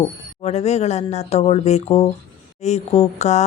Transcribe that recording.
ಒಡವೆಗಳನ್ನು ತಗೊಳ್ಬೇಕು, ಬೈಕು.